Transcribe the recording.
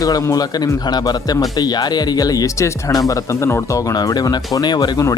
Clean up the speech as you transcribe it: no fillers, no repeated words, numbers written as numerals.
ಮೂಲಕ ನಿಮ್ಗೆ ಹಣ ಬರುತ್ತೆ ಮತ್ತು ಯಾರ್ಯಾರಿಗೆಲ್ಲ ಎಷ್ಟೆಷ್ಟು ಹಣ ಬರುತ್ತೆ ಅಂತ ನೋಡ್ತಾ ಹೋಗೋಣ. ವಿಡಿಯೋವನ್ನು ಕೊನೆಯವರೆಗೂ ನೋಡಿ.